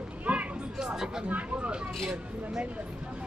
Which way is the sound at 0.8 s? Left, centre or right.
Centre.